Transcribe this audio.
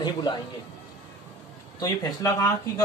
नहीं बुलाएंगे। तो ये फैसला कहाँ की?